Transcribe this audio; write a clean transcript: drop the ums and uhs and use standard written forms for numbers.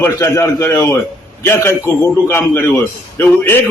ભ્રષ્ટાચાર કર્યો હોય, ક્યાં કંઈક ખોટું કામ કર્યું હોય, એવું એક.